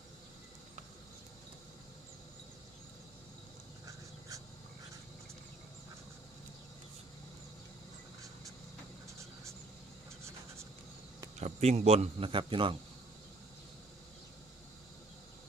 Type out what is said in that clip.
ครับวิ่งบนนะครับพี่น้อง